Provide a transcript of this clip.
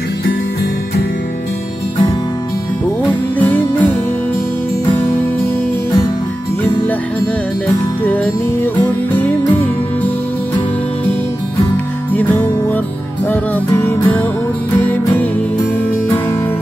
قول لي مين يملى حنانك تاني، قول لي مين ينور أراضينا، قول لي مين.